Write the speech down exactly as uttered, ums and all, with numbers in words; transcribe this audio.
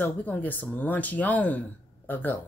So we're gonna get some luncheon a go.